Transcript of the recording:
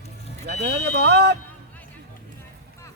อย่าเดินเลยบอส